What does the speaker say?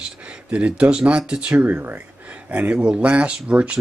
that it does not deteriorate and it will last virtually.